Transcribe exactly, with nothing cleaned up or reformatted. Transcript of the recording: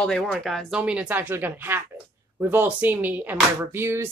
All they want, guys. Don't mean it's actually gonna happen. We've all seen me and my reviews.